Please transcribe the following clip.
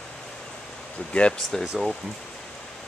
The gap stays open.